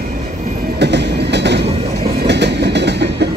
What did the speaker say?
(no speech)